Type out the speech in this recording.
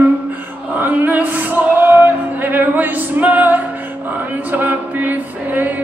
On the floor there was mud on top of your face.